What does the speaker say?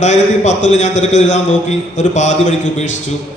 2010 ഞാൻ തിരക്കഥ എഴുതാൻ നോക്കി, ഒരു പാതി വഴിക്ക് ഉപേക്ഷിച്ചു.